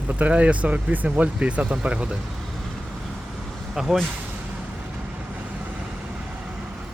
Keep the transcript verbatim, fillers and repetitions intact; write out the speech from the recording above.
Батарея сорок вісім вольт п'ятдесят ампер годин. Огонь!